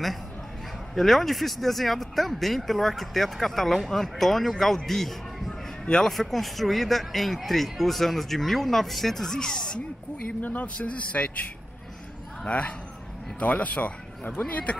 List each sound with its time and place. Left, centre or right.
0.9 s speech: centre
10.4 s speech: left
12.4 s speech: left